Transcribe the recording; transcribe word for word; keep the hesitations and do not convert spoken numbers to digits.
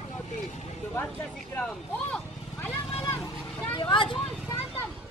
નહોતી. તો બાદશાહ સિગ્રામ. ઓ, અલમ અલમ, શાંતમ બોલ, શાંતમ.